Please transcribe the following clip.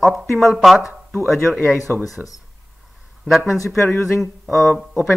Optimal path to Azure AI services. That means if you are using Open.